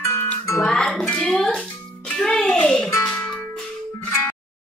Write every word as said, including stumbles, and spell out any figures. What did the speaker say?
One, two, three.